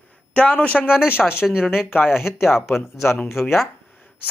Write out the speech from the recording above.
त्या अनुषंगाने शासन निर्णय काय आहेत ते आपण जाणून घेऊया.